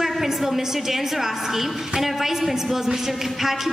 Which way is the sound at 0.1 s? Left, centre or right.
Centre.